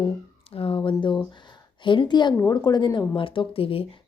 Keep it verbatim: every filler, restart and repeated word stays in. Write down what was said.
ಒಂದು ಹೆಲ್ತಿಯಾಗಿ ನೋಡ್ಕೊಳ್ಳೋದೇ ನಾವು ಮರ್ತೋಗ್ತೀವಿ.